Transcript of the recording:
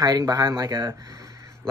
Hiding behind like a